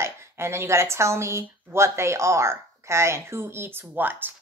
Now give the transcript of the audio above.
And then you got to tell me what they are, okay, and who eats what.